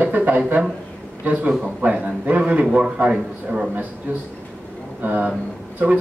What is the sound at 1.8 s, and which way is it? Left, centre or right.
Speech, right.